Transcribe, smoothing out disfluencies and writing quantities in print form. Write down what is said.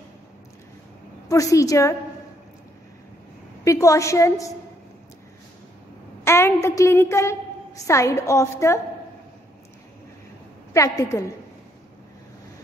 procedure, precautions and the clinical side of the practical.